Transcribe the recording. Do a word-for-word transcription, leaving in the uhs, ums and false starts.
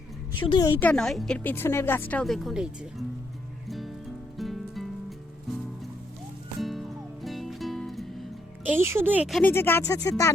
শুধু এইটা নয়, এর পেছনের গাছটাও দেখুন, এই যে এই শুধু এখানে যে গাছ আছে তা।